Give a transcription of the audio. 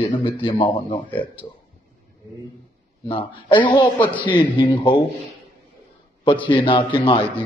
Um e ti amahon jong het chu. Na, eiho Pathen hing ho, Pathen a kingai ding.